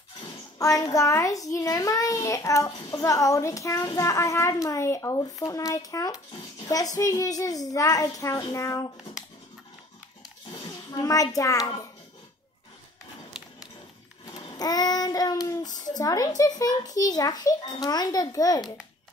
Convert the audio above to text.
And guys, you know the old account that I had, my old Fortnite account? Guess who uses that account now? My dad. And I'm starting to think he's actually kind of good.